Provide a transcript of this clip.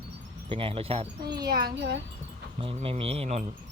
เป็นไงรสชาติ ไม่มียางใช่ไหม ไม่มีนน